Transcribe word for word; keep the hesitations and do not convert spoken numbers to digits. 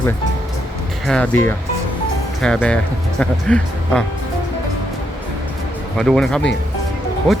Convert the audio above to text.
เลย Care Bear Care Bear อ่ะ มาดูนะครับนี่ โอ้